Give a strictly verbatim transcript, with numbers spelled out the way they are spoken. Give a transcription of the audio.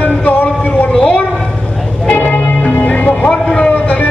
ಅಂತ ಆಳುತ್ತಿರುವ ನಾನು ನಿಮ್ಮ ಅರ್ಜುನನ ತಲೆ.